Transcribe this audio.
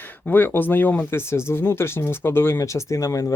Ви ознайомитеся з внутрішніми складовими частинами.